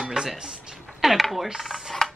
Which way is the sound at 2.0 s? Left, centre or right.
Centre.